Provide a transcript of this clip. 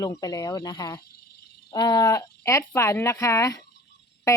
ลงไปแล้วนะคะ แอดฝันนะคะ